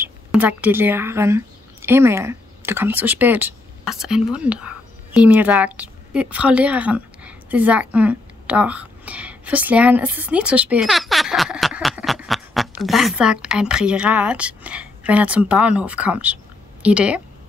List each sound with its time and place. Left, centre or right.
0.0 s a woman's voice: centre